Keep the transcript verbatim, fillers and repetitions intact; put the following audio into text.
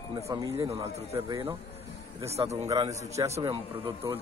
Alcune famiglie in un altro terreno ed è stato un grande successo, abbiamo prodotto oltre